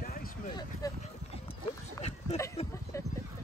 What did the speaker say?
Chase me. Oops.